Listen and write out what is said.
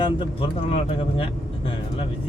வந்து பிறந்த நாள் நடக்குதுங்க. எல்லாம்.